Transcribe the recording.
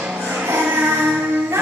And I'm